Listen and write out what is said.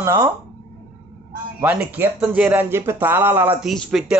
వాడిని కీర్తన చేయరా అని చెప్పి తాళాలు అలా తీసి పెట్టే.